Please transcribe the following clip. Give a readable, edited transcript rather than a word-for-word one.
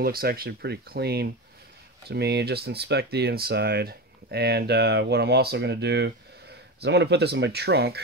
Looks actually pretty clean to me. Just inspect the inside. And what I'm also going to do is I'm going to put this in my trunk.